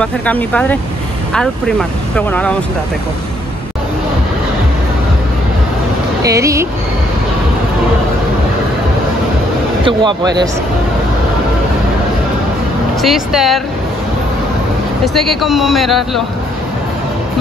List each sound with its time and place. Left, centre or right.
0.0 s speech: centre
6.2 s speech: centre
9.8 s speech: centre
13.0 s speech: centre
15.1 s speech: centre